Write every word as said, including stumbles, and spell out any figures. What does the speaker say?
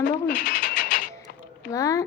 Bog'liq. Va.